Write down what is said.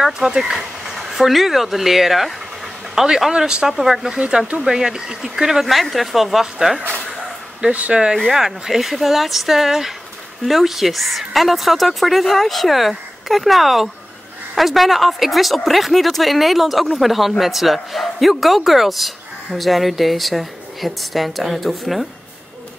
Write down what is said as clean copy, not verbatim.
Wat ik voor nu wilde leren. Al die andere stappen waar ik nog niet aan toe ben, ja, die kunnen wat mij betreft wel wachten. Dus ja, nog even de laatste loodjes. En dat geldt ook voor dit huisje. Kijk nou. Hij is bijna af. Ik wist oprecht niet dat we in Nederland ook nog met de hand metselen. You go, girls. We zijn nu deze headstand aan het oefenen.